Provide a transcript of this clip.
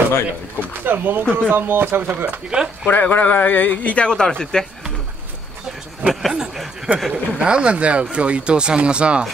ないな、一個も。そしたらももクロさんもしゃぶしゃぶ。これ言いたいことある人言って。何なんだよ今日伊藤さんがさ。